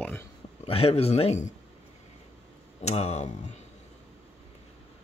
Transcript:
I have his name.